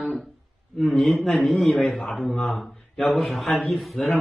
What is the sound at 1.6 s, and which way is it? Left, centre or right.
Speech, centre.